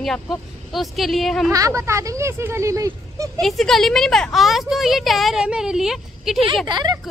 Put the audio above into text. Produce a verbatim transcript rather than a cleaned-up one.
आपको, तो उसके लिए हम हाँ बता देंगे इसी गली में। इस गली में नहीं, आज तो ये डर है मेरे लिए कि ठीक है। डर।